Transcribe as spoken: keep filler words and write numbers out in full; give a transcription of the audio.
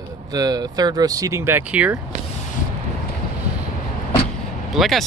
The third row seating back here. But like I